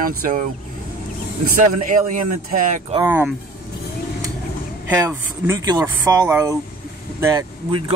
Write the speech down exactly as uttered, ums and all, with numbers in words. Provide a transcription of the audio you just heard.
So instead of an alien attack, um, have nuclear fallout that would go.